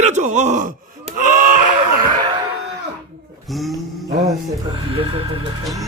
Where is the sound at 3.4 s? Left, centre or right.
Centre.